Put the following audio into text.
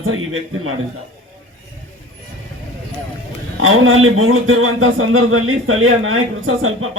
ಈ ವ್ಯಕ್ತಿ ಮಾಡಿದ್ದ. ಅವನಲ್ಲಿ ಬೊಗಳುತ್ತಿರುವಂತ ಸಂದರ್ಭದಲ್ಲಿ ಸ್ಥಳೀಯ ನಾಯಕರು ಸಹ ಸ್ವಲ್ಪ.